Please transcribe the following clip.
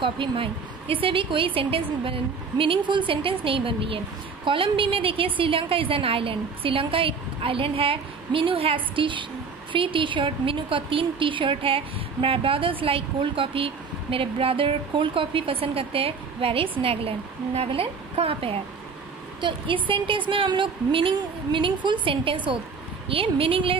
Coffee mine. इससे भी कोई sentence, meaningful sentence नहीं बन रही है। कॉलम बी में देखिए, Sri Lanka is an island, Sri Lanka एक आइलैंड है। Meenu has 3 T shirt, Meenu का 3 टी शर्ट है। My brothers like cold coffee, मेरे brother cold coffee पसंद करते हैं। Where is Nagaland, Nagaland कहाँ पे है। तो इस सेंटेंस में हम लोग मीनिंगफुल सेंटेंस हो, ये मीनिंगलेस।